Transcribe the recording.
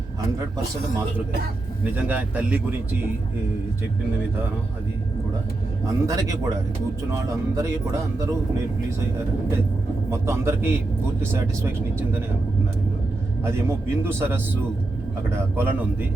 100% మాతృక. నిజంగా తల్లి గురించి చెప్పిన విధానం అది కూడా అందరికీ కూడా, కూర్చున్న వాళ్ళు అందరికీ కూడా అందరూ నేను ప్లీజ్ అయ్యారు. అంటే మొత్తం అందరికీ పూర్తి సాటిస్ఫాక్షన్ ఇచ్చిందని అనుకుంటున్నాను నేను. అదేమో బిందు సరస్సు అక్కడ కొలను ఉంది.